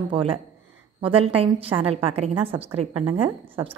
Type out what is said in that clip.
போல். முதல் time channel பார்க்குறீங்கன்னா subscribe பண்ணுங்கள்.